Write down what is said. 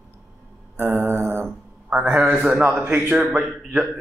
And here is another picture, but